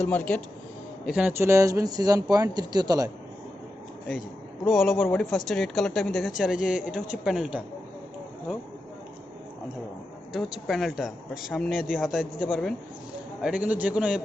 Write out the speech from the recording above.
Market, এখানে চলে আসবেন সিজন পয়েন্ট তৃতীয় তলায়। এই যে পুরো all over body. ফার্স্টে রেড কালারটা আমি দেখাচ্ছি, আর এই যে এটা হচ্ছে প্যানেলটা, এটা হচ্ছে প্যানেলটা, সামনে দুই হাতায় দিতে পারবেন। আর এটা কিন্তু যে কোনো।